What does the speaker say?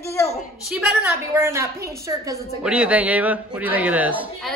Deal. She better not be wearing that pink shirt because it's a girl. What do you think, Ava? What do you think it is?